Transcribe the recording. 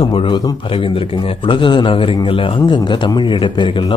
முழுவதும் பரவி இருந்திருக்குங்க. உலக நாகரிகங்கள்ல அங்கங்க தமிழ் இடப்பெயர்கள்லாம்.